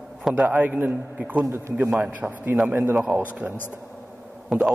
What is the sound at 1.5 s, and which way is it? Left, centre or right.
Speech, right.